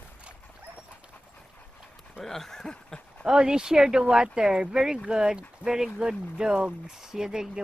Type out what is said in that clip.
Oh, yeah. Oh, they share the water. Very good. Very good dogs. You drink the